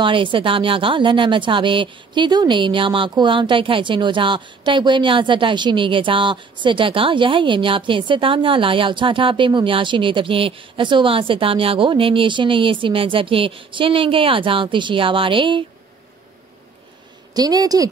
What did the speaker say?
သွားတဲ့စစ်သားများကလက်နက်မချဘဲပြည်သူနေအိမ်များမှာခိုအောင်းတိုက်ခိုက်ခြင်းတို့ကြောင့်တိုက်ပွဲများဆက်တိုက်ရှိနေခဲ့ကြောင်းစစ်တပ်ကရဟတ်ယာဉ်များဖြင့်စစ်သားများလာရောက်ချထားပေးမှုများရှိနေသဖြင့်အဆိုပါစစ်သားများကိုနယ်မြေရှင်းလင်းရေးစီမံချက်ဖြင့်ရှင်းလင်းခဲ့ရကြောင်းသိရှိရပါသည်။ဒီနေ့အထိ။